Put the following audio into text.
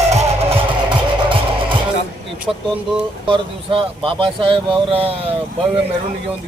21 ದಿವಸ ಬಾಬಾ ಸಾಹೇಬ್ ಅವರ ಭವ್ಯ ಮೆರವಣಿಗೆ ಒಂದು.